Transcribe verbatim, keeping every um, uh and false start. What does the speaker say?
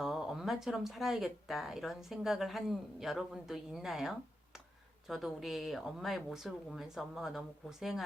엄마처럼 살아야겠다 이런 생각을 한 여러분도 있나요? 저도 우리 엄마의 모습을 보면서 엄마가 너무 고생하.